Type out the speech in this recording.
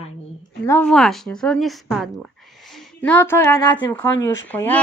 No właśnie, to nie spadła. No to ja na tym koniu już pojadę.